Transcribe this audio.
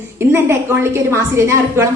ഇന്ന് എന്റെ അക്കൗണ്ടിലേക്ക് ഒരു മാസം 20,000 രൂപയോളം.